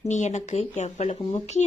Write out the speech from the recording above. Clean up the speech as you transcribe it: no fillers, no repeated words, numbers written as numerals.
நீ எனக்கு எவ்வளவு முக்கியம்.